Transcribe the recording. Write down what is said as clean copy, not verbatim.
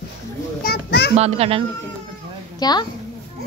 बंद करना क्या?